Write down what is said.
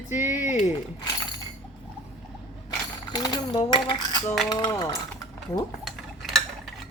지 좀 먹어봤어. 어?